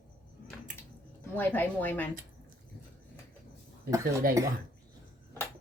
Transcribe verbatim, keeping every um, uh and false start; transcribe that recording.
มวยไผมวยมัน เป็นเซอร์ได้บ่